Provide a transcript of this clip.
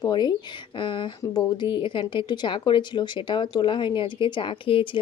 পরেই বৌদি এখানটা একটু চা করেছিল, সেটাও তোলা হয়নি আজকে, চা খেয়েছিলাম।